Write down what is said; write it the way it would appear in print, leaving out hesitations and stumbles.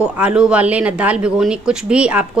आलू उबालने, न दाल भिगोनी, कुछ भी आपको।